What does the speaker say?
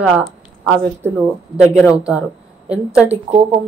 ఆ వ్యక్తులు దగ్గరవుతారు. ఎంతటి కోపం.